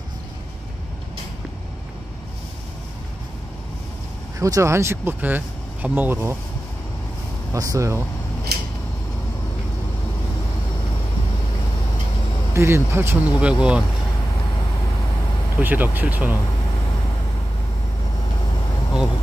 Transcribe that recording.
효자 한식 뷔페 밥 먹으러 왔어요. 1인 8,900원, 도시락 7,000원. 먹어볼게요.